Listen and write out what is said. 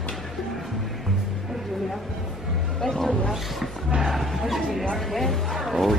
Where's Julia? Where's Julia? Where's Julia? Where? Oh.